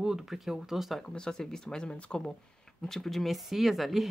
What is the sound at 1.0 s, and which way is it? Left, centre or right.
Speech, centre.